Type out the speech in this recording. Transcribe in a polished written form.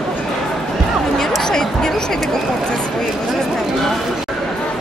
No nie ruszaj tego chłopca swojego, zostaw go.